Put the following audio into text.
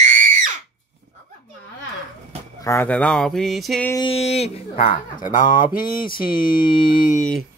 干嘛啦？他在闹脾气，他在闹脾气。